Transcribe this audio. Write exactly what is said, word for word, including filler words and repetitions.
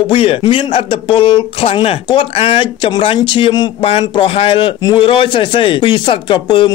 វាមានឥទ្ធិពលខ្លាំងណាស់។ គាត់អាចចម្រាញ់ឈាមបានប្រហែលមួយរយសេសេពីសត្វក្រពើ។